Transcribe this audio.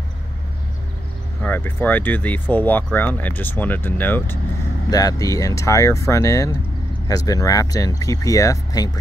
All right, before I do the full walk around, I just wanted to note that the entire front end has been wrapped in PPF, paint.